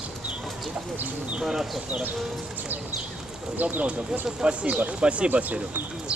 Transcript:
Хорошо, хорошо. Добро, добро. Спасибо, спасибо, Серега.